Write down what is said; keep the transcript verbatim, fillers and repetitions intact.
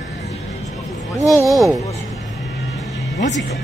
おおお、マジか。